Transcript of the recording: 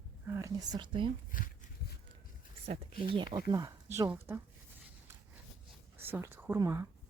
Гарні сорти. Все-таки є одна жовта. Сорт хурма.